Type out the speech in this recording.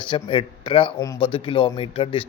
8.5-9 kilometre.